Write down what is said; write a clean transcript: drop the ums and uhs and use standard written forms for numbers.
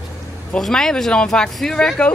Volgens mij hebben ze dan vaak vuurwerk ook.